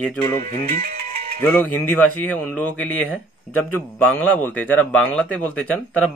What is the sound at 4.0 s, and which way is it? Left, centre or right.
Speech, centre.